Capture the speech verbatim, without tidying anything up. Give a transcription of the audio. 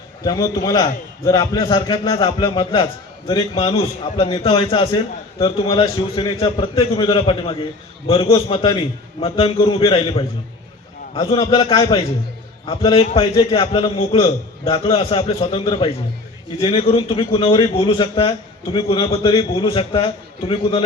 त्यामुळे तुम्हाला जर आपल्यासारख्यातलाच, आपल्यामधलाच जर एक माणूस आपला नेता व्हायचा असेल तर तुम्हाला शिवसेनेच्या प्रत्येक उमेदवारापाठीमागे भरघोस मताने मतदान करून उभे राहिले पाहिजे. अजून आपल्याला काय पाहिजे? आपल्याला एक पाहिजे की आपल्याला मोकळं ढाकळं असं आपले स्वातंत्र्य पाहिजे की जेणेकरून तुम्ही कुणावरही बोलू शकता, तुम्ही कुणाबद्दलही बोलू शकता, तुम्ही कुणाला.